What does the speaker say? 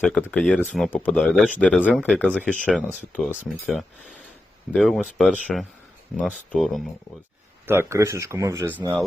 Всяка така єресь, воно попадає. Далі йде резинка, яка захищає нас від того сміття. Дивимось перше на сторону. Ось. Так, кришечку ми вже зняли.